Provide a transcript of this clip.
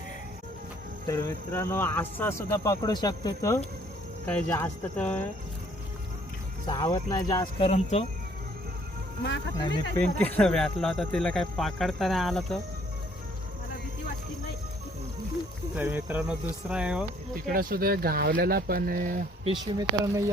तर मित्रांनो, असा सुद्धा पकडू शकतो तो, काही जास्त तर चावत नाही जास्त करून तो. आणि पिंकीला भेटला होता, तिला काही पकडता नाही आला तो. मला भीती वाटती नाही. तर मित्रांनो, दुसरा आहे हो. तिकडे सुद्धा एक घावलेला, पण पिशवी मित्रांनो.